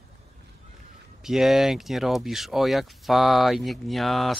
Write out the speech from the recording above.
Pięknie robisz, o jak fajnie gniazdo.